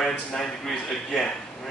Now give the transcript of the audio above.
Right into 9 degrees again.